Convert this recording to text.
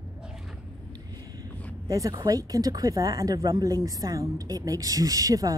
There's a quake and a quiver and a rumbling sound. It makes you shiver.